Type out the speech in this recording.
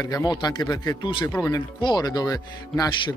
Bergamotto, anche perché tu sei proprio nel cuore dove nasce.